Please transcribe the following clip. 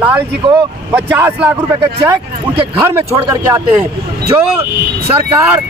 लाल जी को 50 लाख रुपए का चेक उनके घर में छोड़ करके आते हैं। जो सरकार।